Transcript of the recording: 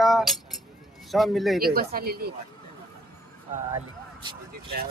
सब मिले. एक बस आलेली. आली.